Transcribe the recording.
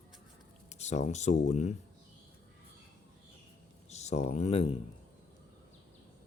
20 21